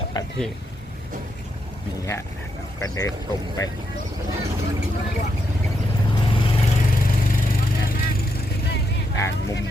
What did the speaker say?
ประเทศ นี่ฮะเราก็เดินตรงไป ต่างมุม